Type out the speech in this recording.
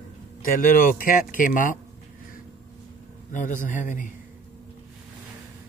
That little cap came out. No, it doesn't have any.